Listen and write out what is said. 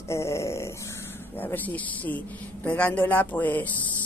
A ver si regándola, pues.